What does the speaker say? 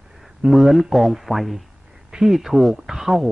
เหมือนกองไฟ ที่ถูกเท่า